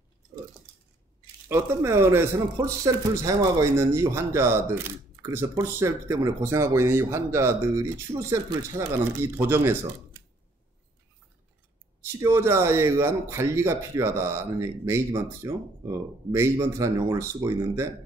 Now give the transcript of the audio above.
어떤 면에서는 false self를 사용하고 있는 이 환자들, 그래서 false self 때문에 고생하고 있는 이 환자들이 true self를 찾아가는 이 도정에서 치료자에 의한 관리가 필요하다는 얘기, management죠. Management라는 용어를 쓰고 있는데.